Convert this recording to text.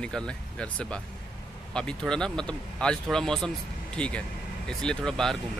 निकल रहे हैं घर से बाहर। अभी थोड़ा ना मतलब आज थोड़ा मौसम ठीक है, इसलिए थोड़ा बाहर घूम रहे।